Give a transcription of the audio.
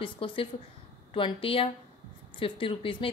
इसको सिर्फ 20 या 50 रुपीज़ में।